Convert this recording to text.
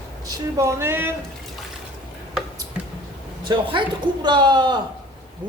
7번은 제가 화이트 코브라.